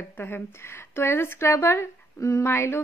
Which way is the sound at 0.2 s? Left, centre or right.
Left.